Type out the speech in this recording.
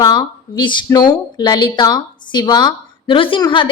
Vishnu, Lalitha, Shiva, Nrusimha.